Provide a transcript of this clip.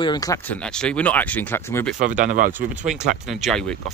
We're in Clacton, actually. We're not actually in Clacton, we're a bit further down the road. So we're between Clacton and Jaywick, I